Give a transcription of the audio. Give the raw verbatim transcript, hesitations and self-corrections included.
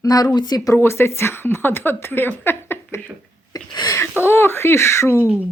На руці проситься, ма, до тебе. Ох і шум.